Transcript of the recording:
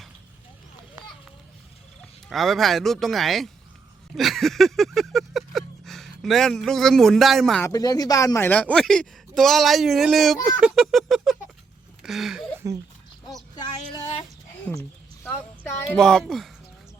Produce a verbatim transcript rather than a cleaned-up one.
เอาไปถ่ายรูปตรงไหน เนี่ยลูกสมุนได้หมาไปเลี้ยงที่บ้านใหม่แล้ว อุ้ยตัวอะไรอยู่ในลืม ตกใจเลย ตกใจ บอก